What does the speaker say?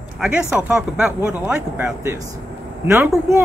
I guess I'll talk about what I like about this. Number one.